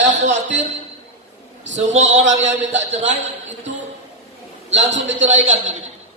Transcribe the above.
Saya khawatir semua orang yang minta cerai itu langsung diceraikan begitu.